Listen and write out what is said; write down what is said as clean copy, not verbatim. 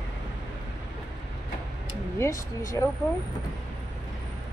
Yes, die is open.